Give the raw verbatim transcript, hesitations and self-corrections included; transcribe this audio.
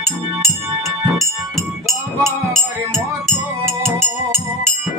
বাবার মতো।